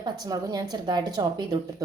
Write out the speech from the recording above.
പച്ചമുളകും ഞാൻ ചെറുതായിട്ട് ചോപ്പ് ചെയ്ത് കൊടുത്തിട്ടു.